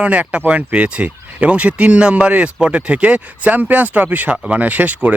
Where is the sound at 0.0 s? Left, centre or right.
Right.